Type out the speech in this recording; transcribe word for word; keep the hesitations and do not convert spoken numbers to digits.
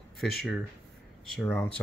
Fisher surround sound.